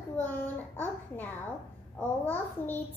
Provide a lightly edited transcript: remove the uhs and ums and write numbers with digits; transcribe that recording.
Grown up now, Olaf meets.